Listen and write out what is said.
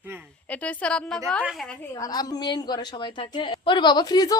এটা হচ্ছে রান্নাঘর, আর মেইন ঘরে সবাই থাকে। ওরে বাবা, ফ্রিজও।